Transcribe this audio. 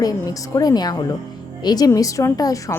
Mix করে নেওয়া হলো। এই যে মিশ্রণটা।